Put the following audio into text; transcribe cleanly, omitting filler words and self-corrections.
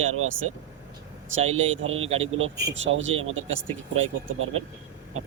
আরও আছে। চাইলে এই ধরনের গাড়িগুলো খুব সহজেই আমাদের কাছ থেকে ক্রয় করতে পারবেন।